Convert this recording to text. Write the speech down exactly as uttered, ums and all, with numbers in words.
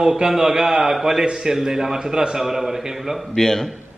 Buscando acá cuál es el de la marcha atrás ahora, por ejemplo. Bien.